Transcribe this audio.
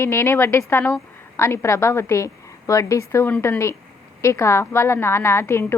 నేనే వడ్డిస్తాను అని ప్రభావతి వడ్డిస్తూ ఉంటుంది. ఇక వాళ్ళ నాన్న తింటూ.